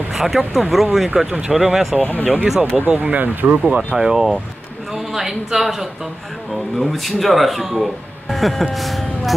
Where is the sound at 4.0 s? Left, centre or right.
Centre.